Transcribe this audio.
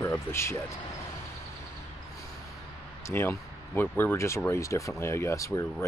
Of the shit. You know, we were just raised differently, I guess. We were